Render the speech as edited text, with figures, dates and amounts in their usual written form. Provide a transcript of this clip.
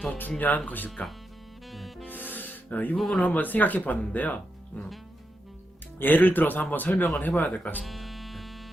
더 중요한 것일까? 이 부분을 한번 생각해 봤는데요. 예를 들어서 한번 설명을 해봐야 될 것 같습니다.